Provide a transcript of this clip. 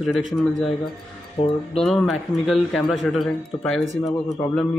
Reduction मिल जाएगा। और दोनों में mechanical camera shutter है, तो प्राइवेसी में आपको कोई प्रॉब्लम नहीं।